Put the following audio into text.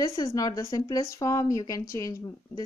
This is not the simplest form. You can change this.